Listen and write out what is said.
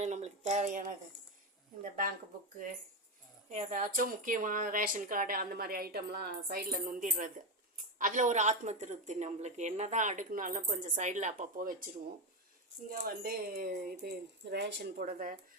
நம்மளுக்கு தேவையானது இந்த பேங்க் புக்கு, ஏதாச்சும் முக்கியமான ரேஷன் கார்டு, அந்த மாதிரி ஐட்டம்லாம் சைடில் நுந்திடுறது. அதில் ஒரு ஆத்ம திருப்தி நம்மளுக்கு. என்ன தான் அடுக்குனாலும் கொஞ்சம் சைடில் அப்பப்போ வச்சுருவோம். இங்கே வந்து இது ரேஷன் புடவை.